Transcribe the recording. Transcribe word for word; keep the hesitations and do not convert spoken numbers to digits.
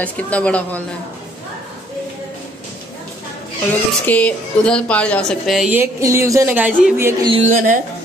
कितना बड़ा हॉल है, हम लोग इसके उधर पार जा सकते हैं। ये एक इल्यूजन है गाइस, ये भी एक इल्यूजन है।